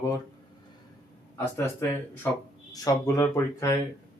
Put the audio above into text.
আস্তে আস্তে সবগুলোর পরীক্ষায়।